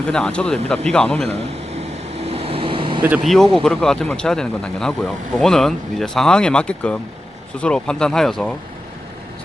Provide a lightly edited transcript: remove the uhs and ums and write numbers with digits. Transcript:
그냥 안 쳐도 됩니다. 비가 안 오면은. 이제 비 오고 그럴 것 같으면 쳐야 되는 건 당연하고요. 그거는 이제 상황에 맞게끔 스스로 판단하여서.